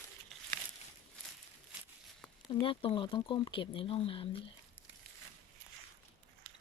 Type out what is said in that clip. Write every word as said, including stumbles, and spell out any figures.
มันยากตรงเราต้องก้มเก็บในร่องน้ำนี่แหละ